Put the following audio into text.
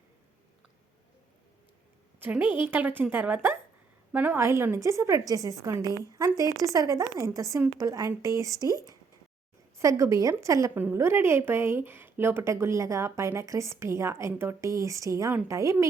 చూడండి, ఈ కలర్ వచ్చిన తర్వాత మనం ఆయిల్లో నుంచి సపరేట్ చేసేసుకోండి. అంతే. చూసారు కదా, ఎంత simple and tasty సగ్గుబియ్యం చల్ల పునుగులు రెడీ అయిపోయాయి. లోపల గుల్లగా పైన క్రిస్పీగా ఎంతో టేస్టీగా ఉంటాయి.